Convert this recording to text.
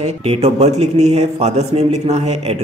Date of birth लिखनी है, father's name लिखना है,